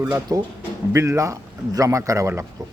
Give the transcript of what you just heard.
तो बिल्ला जमा करावा लागतो.